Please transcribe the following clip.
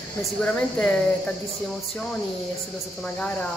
Beh, sicuramente tantissime emozioni, essendo stata una gara.